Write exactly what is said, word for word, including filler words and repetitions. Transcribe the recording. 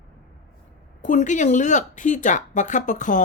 คุณก็ยังเลือกที่จะประคับประคอง